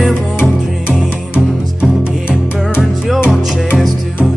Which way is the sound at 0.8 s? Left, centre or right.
Centre.